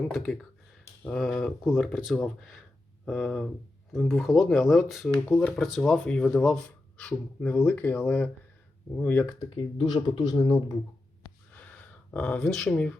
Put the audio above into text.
Ну, так як кулер працював. Він був холодний, але от кулер працював і видавав шум. Невеликий, але, ну, як такий дуже потужний ноутбук. Він шумів.